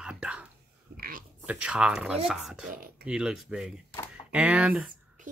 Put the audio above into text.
Nice. The Charizard. He looks big. He looks big. And